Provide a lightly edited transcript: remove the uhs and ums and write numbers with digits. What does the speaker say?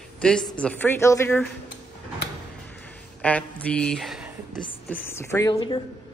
This is a freight elevator at the, this is a freight elevator.